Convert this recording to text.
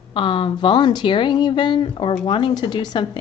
Volunteering even, or wanting to do something.